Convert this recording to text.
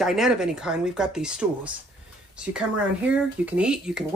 Dinette of any kind, we've got these stools. So you come around here, you can eat, you can